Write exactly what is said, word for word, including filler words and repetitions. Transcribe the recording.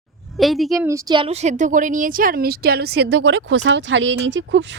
এইদিকে মিষ্টি আলু সেদ্ধ করে নিয়েছি, আর মিষ্টি আলু সেদ্ধ করে খোসাও ছাড়িয়ে নিয়েছি। খুব।